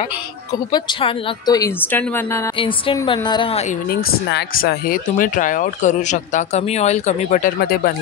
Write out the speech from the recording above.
खूपच छान लागतो. इन्स्टंट बनणारा हा इव्हनिंग स्नॅक्स आहे. तुम्ही ट्राय आउट करू शकता. कमी ऑइल, कमी बटरमध्ये.